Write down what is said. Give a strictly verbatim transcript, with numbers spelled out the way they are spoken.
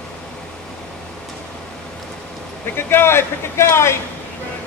Pick a guy, pick a guy.